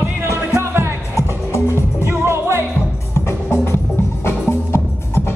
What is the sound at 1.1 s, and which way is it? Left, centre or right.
Music, left.